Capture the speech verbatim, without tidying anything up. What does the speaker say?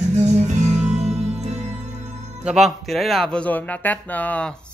Dạ vâng, thì đấy là vừa rồi em đã test uh,